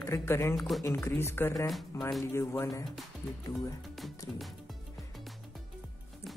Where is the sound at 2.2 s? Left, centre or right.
Left.